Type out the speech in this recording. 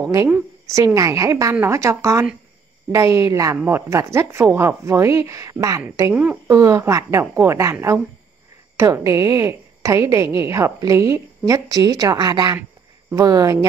Nghĩnh, xin Ngài hãy ban nó cho con. Đây là một vật rất phù hợp với bản tính ưa hoạt động của đàn ông. Thượng đế thấy đề nghị hợp lý, nhất trí cho Adam. Vừa nhận.